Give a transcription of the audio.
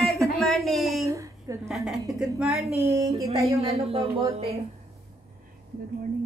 Good morning. Good morning. Good morning. Kita yung ano ko, bote. Good morning.